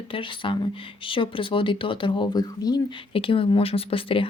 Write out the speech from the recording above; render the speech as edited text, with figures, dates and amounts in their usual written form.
Те ж саме, що призводить до торгових війн, які ми можемо спостерігати.